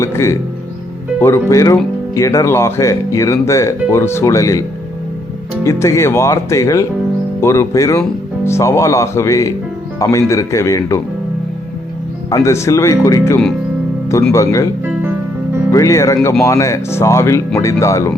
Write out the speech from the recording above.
ஒரு பெரும் இடரலாக இருந்த ஒரு சூழலில் இத்தகைய வார்த்தைகள் ஒரு பெரும் சவாலாகவே அமைந்திருக்க வேண்டும். அந்த சிலுவை குறிக்கும் துன்பங்கள் வெளியரங்கமான சாவில் முடிந்தாலும்.